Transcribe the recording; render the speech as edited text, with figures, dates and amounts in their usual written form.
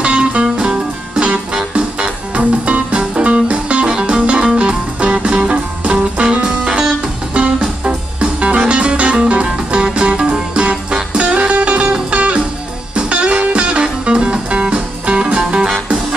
(no speech)